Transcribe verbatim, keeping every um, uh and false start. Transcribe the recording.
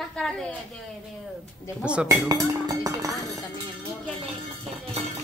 Cáscara de, de, de, de ¿Qué pasó, Piru? Ese bueno también el morro. Y que le, y que le.